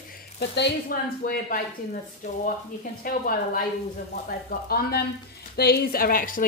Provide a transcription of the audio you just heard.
But these ones were baked in the store. You can tell by the labels and what they've got on them. These are actually